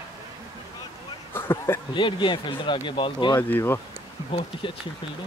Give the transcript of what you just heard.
Late गए हैं fielder आगे बॉल के। वाह जी वाह, बहुत ही अच्छी फील्डिंग।